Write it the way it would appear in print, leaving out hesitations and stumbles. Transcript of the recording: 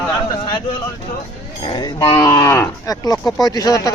1,35,000 টাকা।